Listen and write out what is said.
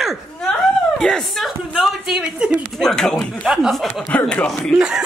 No! Yes! No, no, David, David, We're going. No. We're going.